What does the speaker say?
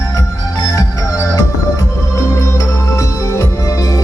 (no speech)